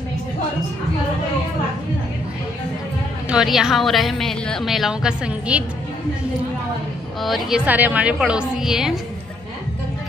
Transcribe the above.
और यहाँ हो रहा है महिलाओं का संगीत। और ये सारे हमारे पड़ोसी हैं।